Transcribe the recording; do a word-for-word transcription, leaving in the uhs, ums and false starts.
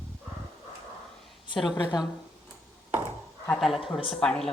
सर्वप्रथम हाताला थोडंसं पाणी लावून.